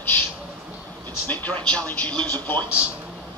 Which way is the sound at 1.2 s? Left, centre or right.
Left.